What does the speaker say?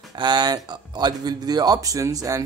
And will be the options, and